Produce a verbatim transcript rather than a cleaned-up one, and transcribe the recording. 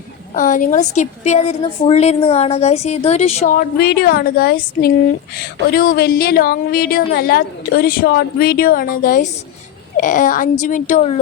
നിങ്ങൾ സ്കിപ്പ് ചെയ്യാതിരുന്ന് ഫുള്ളിരുന്ന് കാണുക ഗൈസ്. ഇതൊരു ഷോർട്ട് വീഡിയോ ആണ് ഗൈസ്. നിങ് ഒരു വലിയ ലോങ് വീഡിയോ ഒന്നുമല്ല, ഒരു ഷോർട്ട് വീഡിയോ ആണ് ഗൈസ്. അഞ്ച് മിനിറ്റേ ഉള്ളൂ.